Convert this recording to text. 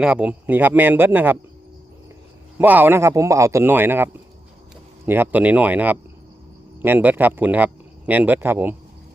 นะครับผมนี่ครับแมนเบิร์ดนะครับ บ่เอานะครับ ผมบ่เอาต้นน้อยนะครับ นี่ครับต้นนี้น้อยนะครับ แมนเบิร์ดครับผุนครับแมนเบิร์ดครับผม